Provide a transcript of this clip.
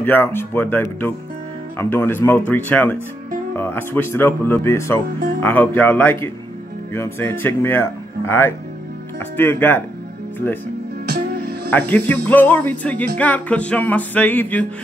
Y'all, it's your boy David Duke. I'm doing this Mo3 challenge. I switched it up a little bit, so I hope y'all like it. You know what I'm saying? Check me out. All right? I still got it. Let's listen. I give you glory to you, God, cause you're my savior.